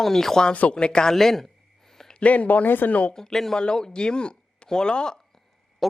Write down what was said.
มีความสุขในการเล่น เล่นบอลให้สนุก เล่นบอลแล้วยิ้ม หัวเราะ โอ